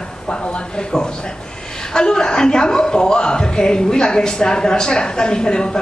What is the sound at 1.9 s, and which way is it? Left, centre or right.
Speech, centre.